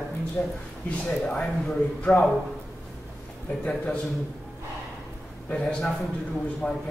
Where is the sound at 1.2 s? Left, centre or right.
Centre.